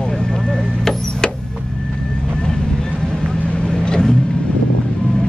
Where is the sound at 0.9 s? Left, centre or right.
Centre.